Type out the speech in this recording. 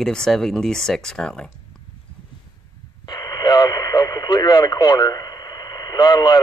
Negative 76 currently. Now I'm completely around the corner, non-line.